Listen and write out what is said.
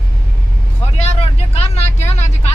Khariar road ଯେ car ନା କେନ୍ ଆଜି।